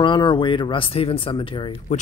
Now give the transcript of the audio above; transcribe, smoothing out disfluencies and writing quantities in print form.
We're on our way to Resthaven Cemetery, which